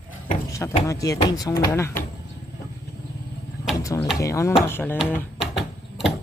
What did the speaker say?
Sao tao nó chia tin xong nữa nè, tin xong là chia nó sẽ là.